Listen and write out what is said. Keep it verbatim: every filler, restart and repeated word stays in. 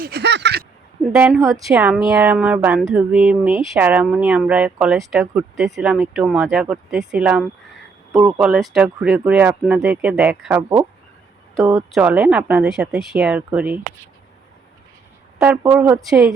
দেন হচ্ছে আমি আর আমার বান্ধবীর মেয়ে সারামণি আমরা কলেজটা ঘুরতেছিলাম, একটু মজা করতেছিলাম। পুরো কলেজটা ঘুরে ঘুরে আপনাদেরকে দেখাবো, তো চলেন আপনাদের সাথে শেয়ার করি। তারপর হচ্ছে এই।